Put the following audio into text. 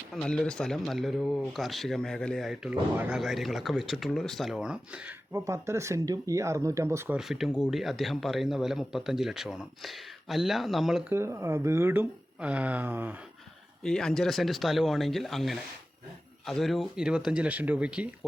നല്ലൊരു സ്ഥലം, നല്ലൊരു കാർഷിക മേഖലയായിട്ടുള്ള വാഴ കാര്യങ്ങളൊക്കെ വെച്ചിട്ടുള്ളൊരു സ്ഥലമാണ്. അപ്പോൾ 10.5 സെൻറ്റും ഈ 650 സ്ക്വയർ ഫീറ്റും കൂടി അദ്ദേഹം പറയുന്ന വില 35 ലക്ഷമാണ്. അല്ല, നമ്മൾക്ക് വീടും ഈ 5.5 സെൻറ്റ് സ്ഥലമാണെങ്കിൽ അങ്ങനെ അതൊരു 25 ലക്ഷം രൂപയ്ക്ക്.